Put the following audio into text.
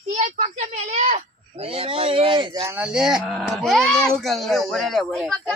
પગ મેલે. લે, જાના લે. ઉભો રે, લે, હું કર લે. ઉભો રે, લે, ઉભો રે. પગ.